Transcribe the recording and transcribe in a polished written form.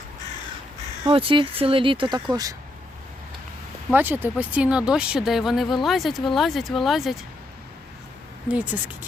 Оці ціле літо також. Бачите, постійно дощ іде, і вони вилазять, вилазять, вилазять. Дивіться, скільки.